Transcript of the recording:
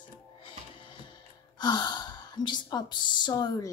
I'm just up so